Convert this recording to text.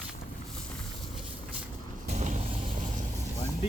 വണ്ടി.